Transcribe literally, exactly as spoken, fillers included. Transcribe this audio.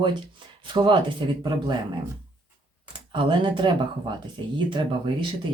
Сховатися від проблеми. Але не треба ховатися, її треба вирішити.